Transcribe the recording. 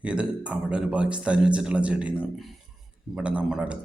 ഇത് അവിടെ ഒരു പാകിസ്ഥാനി വെച്ചിട്ടുള്ള ചെടിയാണ്. ഇവിടെ നമ്മുടെ അടുത്ത്.